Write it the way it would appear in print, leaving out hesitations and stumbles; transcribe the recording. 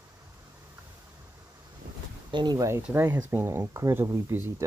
Anyway, today has been an incredibly busy day.